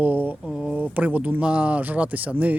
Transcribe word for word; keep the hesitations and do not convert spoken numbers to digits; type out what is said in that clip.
е, приводу нажратися не.